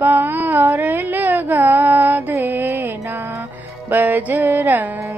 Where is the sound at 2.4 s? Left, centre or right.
Right.